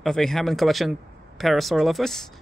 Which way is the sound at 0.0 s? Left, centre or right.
Centre.